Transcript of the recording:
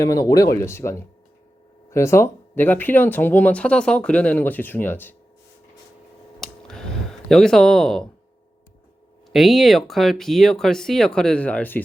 오래 걸려, 시간이. 그래서 내가 필요한 정보만 찾아서 그려내는 것이 중요하지. 여기서 A의 역할, B의 역할, C의 역할에 대해서 알 수 있어.